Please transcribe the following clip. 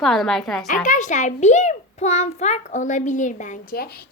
Puanım arkadaşlar. Arkadaşlar, bir puan fark olabilir bence.